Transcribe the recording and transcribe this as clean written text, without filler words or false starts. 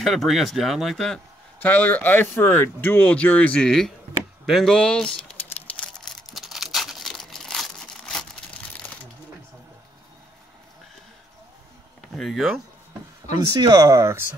Gotta bring us down like that. Tyler Eifert, dual jersey. Bengals. There you go. From the Seahawks.